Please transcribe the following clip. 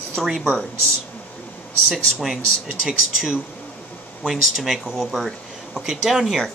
Three birds, 6 wings. It takes 2 wings to make a whole bird. Okay, down here.